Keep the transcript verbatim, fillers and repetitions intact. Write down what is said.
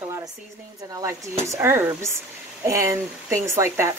A lot of seasonings, and I like to use herbs and things like that.